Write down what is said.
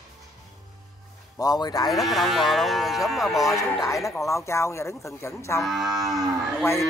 Bò về trại rất là đông bò luôn, rồi sớm bò xuống trại nó còn lao chao, giờ đứng thường chỉnh xong quay.